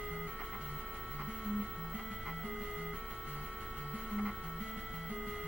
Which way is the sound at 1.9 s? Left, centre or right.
Centre.